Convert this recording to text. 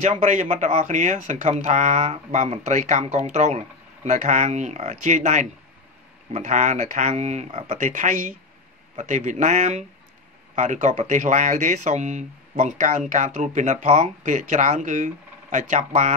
ចឹងប្រិយមិត្តទាំងអស់គ្នាសង្ឃឹមថាបាទមន្ត្រីកម្មកុងត្រូលនៅខាងជាយដែនមិនថានៅខាងប្រទេសថៃប្រទេសវៀតណាមបាទឬក៏ប្រទេសឡាវទេសូមបង្កើនការត្រួតពិនិត្យផងភាគច្រើនគឺចាប់បាន។